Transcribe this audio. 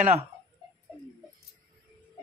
Ano?